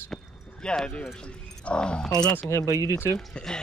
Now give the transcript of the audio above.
Yeah, I do actually. I was asking him, but you do too?